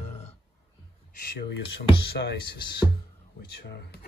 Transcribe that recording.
Show you some sizes which are.